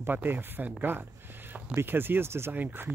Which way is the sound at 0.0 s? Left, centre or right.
Right.